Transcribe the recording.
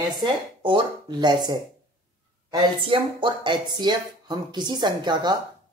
ऐसे और लेसे, एलसीएम और एचसीएफ हम किसी संख्या का।